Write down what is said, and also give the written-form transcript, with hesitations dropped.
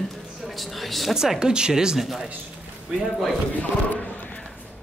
It's nice. That's that good shit, isn't it? Nice. We have like.